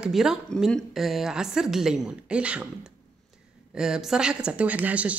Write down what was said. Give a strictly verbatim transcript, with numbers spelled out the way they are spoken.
كبيرة من عصير الليمون اي الحامض. بصراحة كتعطي واحد الهشاشه.